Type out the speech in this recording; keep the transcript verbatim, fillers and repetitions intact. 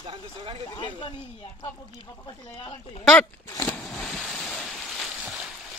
Cut.